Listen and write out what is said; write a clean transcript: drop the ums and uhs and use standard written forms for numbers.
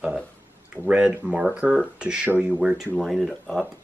red marker to show you where to line it up.